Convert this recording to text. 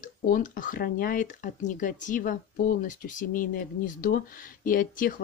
Он охраняет от негатива полностью семейное гнездо и от тех